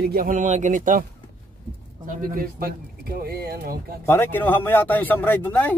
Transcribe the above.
Binigyan ko ng mga ganito. Sabi ko, pag ikaw eh, ano, Pare, kinuha mo yata yung samurai doon ay.